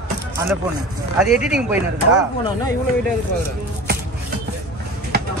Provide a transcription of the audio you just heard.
அந்த பொண்ணு அது எடிட்டிங் போயின்னு இருக்கா? போனா இவ்வளோ வெயிட்டாக இருக்கு பாக்குறேன்.